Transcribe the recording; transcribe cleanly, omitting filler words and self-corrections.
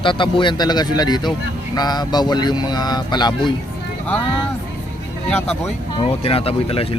Tatabuyan talaga sila dito na bawal yung mga palaboy. Ah, tinataboy? Oo, tinataboy talaga sila.